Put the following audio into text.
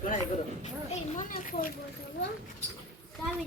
એ મને ખોલવો છે હો. ચાવી.